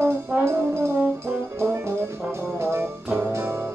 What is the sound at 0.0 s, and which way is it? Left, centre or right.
Brass instrument, right.